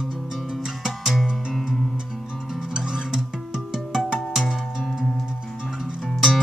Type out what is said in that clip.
(no speech)